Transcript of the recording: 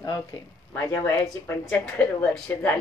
माझ्या वयाची 75 वर्ष झाली.